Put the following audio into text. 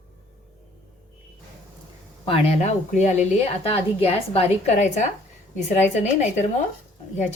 पाण्याला उकळी आलेली आहे. आता आधी गॅस बारीक करायचा, विसरायचं नाही, नाहीतर मग ह्याच्या.